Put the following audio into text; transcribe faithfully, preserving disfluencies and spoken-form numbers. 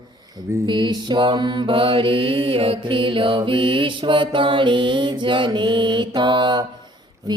વિશ્વંભરી અખિલ વિશ્વતણી જનેતા.